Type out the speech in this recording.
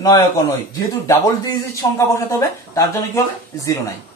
9 9, যেহেতু double digit সংখ্যা বসাতে হবে তার জন্য কি হবে 0 9।